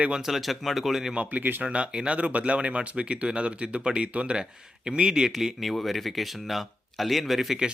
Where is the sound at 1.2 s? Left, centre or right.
Right.